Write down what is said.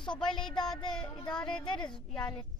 Sobayla idare ederiz yani.